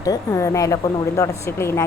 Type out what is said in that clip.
മേലൊക്കെ ഒന്നുകൂടി തുടച്ച് ക്ലീനാക്കി.